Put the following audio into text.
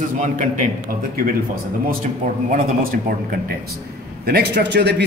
Is one content of the cubital fossa, the most important, one of the most important contents. The next structure that we